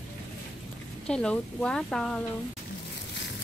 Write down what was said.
Trái lựu quá to luôn.